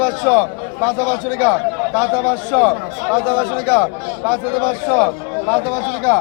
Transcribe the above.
500, 5500 টাকা, 5500, 5500 টাকা, 5500, 5500 টাকা।